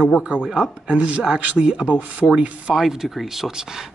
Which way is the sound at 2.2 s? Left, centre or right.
Left.